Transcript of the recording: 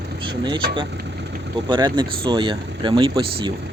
Пшеничка, попередник соя, прямий посів.